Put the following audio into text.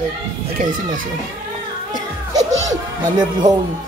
I can't see myself. My nephew holding.